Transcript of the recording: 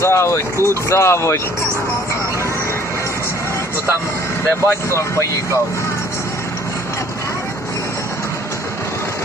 Заводь, тут заводь. Ну там, де батько поїхав.